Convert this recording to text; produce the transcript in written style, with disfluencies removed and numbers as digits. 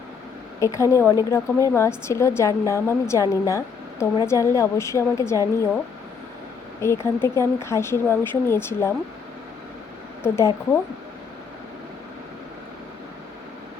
এখানে অনেক রকমের মাছ ছিল যার নাম আমি জানি না, তোমরা জানলে অবশ্যই আমাকে জানিও। এখান থেকে আমি খাসির মাংস নিয়েছিলাম। তো দেখো।